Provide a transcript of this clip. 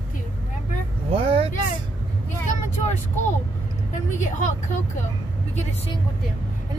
Dude, remember? What? Yeah, he's coming to our school, and we get hot cocoa. We get to sing with him. And